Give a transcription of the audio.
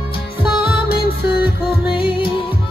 Som en sølvkomet.